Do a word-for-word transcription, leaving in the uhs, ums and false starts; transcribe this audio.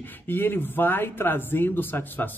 E ele vai trazendo satisfação.